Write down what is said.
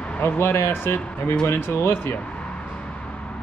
of lead acid and we went into the lithium.